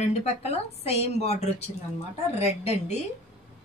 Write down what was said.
రెండు పక్కల same border వచ్చింది అనమాట. రెడ్ అండి.